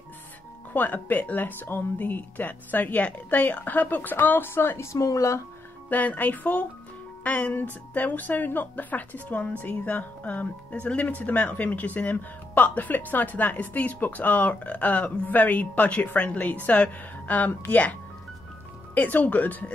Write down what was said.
Quite a bit less on the depth. So yeah, her books are slightly smaller than A4, and they're also not the fattest ones either. There's a limited amount of images in them, but the flip side to that is these books are very budget friendly. So yeah, it's all good.